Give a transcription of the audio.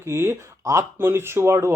ఆత్మనిచ్చేవాడు.